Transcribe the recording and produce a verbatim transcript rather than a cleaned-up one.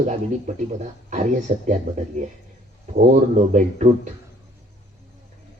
गामिनी पटिपदा आर्य सत्यात बदलली आहे. Four Nobel truth.